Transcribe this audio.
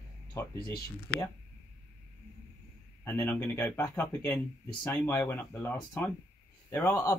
Type position here. And then I'm going to go back up again the same way I went up the last time. There are